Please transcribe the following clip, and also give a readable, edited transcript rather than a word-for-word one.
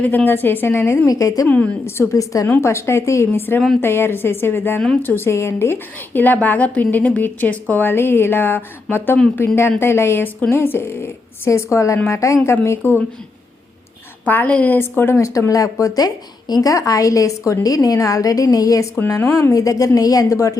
విధంగా చేశాను అనేది మీకైతే చూపిస్తాను. ఫస్ట్ అయితే ఈ మిశ్రమం తయారు చేసే విధానం చూసేయండి. ఇలా బాగా పిండిని బీట్ చేసుకోవాలి. ఇలా మొత్తం పిండి అంతా ఇలా వేసుకుని చేసుకోవాలన్నమాట. ఇంకా మీకు పాలు వేసుకోవడం ఇష్టం లేకపోతే ఇంకా ఆయిల్ వేసుకోండి. నేను ఆల్రెడీ నెయ్యి వేసుకున్నాను. మీ దగ్గర నెయ్యి అందుబాటులో